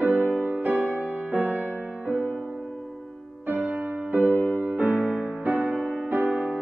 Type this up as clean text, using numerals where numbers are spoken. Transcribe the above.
(no speech)